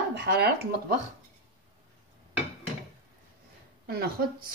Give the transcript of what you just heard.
بحرارة المطبخ. ناخذ.